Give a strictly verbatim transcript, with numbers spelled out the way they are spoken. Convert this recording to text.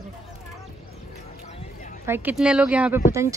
भाई कितने लोग यहाँ पे पतंग।